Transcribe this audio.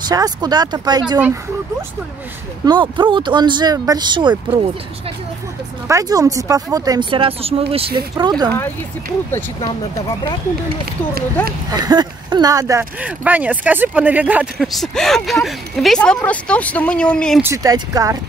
Сейчас куда-то пойдем. К пруду, что ли, вышли? Ну, пруд, он же большой пруд. Пойдемте пофотаемся, раз уж мы вышли к пруду. А если пруд, значит, нам надо в обратную, наверное, сторону, да? Надо. Ваня, скажи по навигатору. Весь вопрос в том, что мы не умеем читать карты.